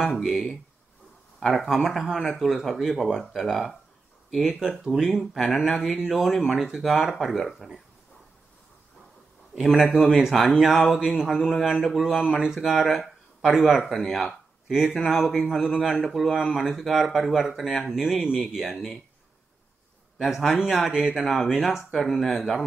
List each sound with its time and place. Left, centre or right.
0.0 s speech: centre
1.7 s speech: centre
9.6 s speech: centre
20.2 s speech: centre